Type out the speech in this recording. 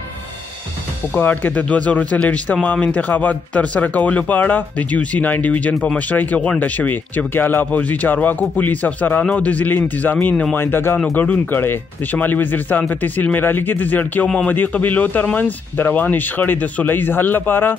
په کوهاټ کې د 2024 عام انتخابات ترسره کولو په اړه د جي او سي 9 ډیویژن په مشرۍ کې غونډه شوې چې پکې اعلی پوځي چارواکو، پولیس افسرانو او د ضلعي انتظامیې نمایندګانو ګډون کړی. د شمالي وزیرستان په تحصیل میرالي کې د زیړکي او محمدي قبیلو ترمنځ د روانې شخړې د سوله ییز حل لپاره.